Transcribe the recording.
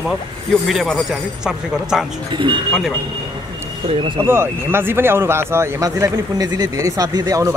म यो मिडिया मार्फत चाहिँ हामी सार्वजनिक गर्न चाहन्छु। धन्यवाद। अब हेमाजी पनि आउनु भएको छ, हेमाजीलाई पनि पुण्यजीले धेरै साथ दिँदै आउनु।